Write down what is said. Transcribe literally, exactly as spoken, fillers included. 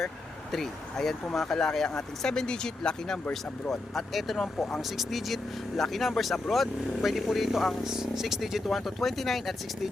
three. Ayan po mga kalaki ang ating seven digit lucky numbers abroad. At ito naman po ang six digit lucky numbers abroad. Pwede po rito ang six digit one to twenty-nine at six digit.